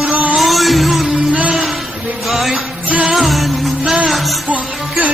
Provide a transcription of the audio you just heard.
عيوننا بعدت عنا.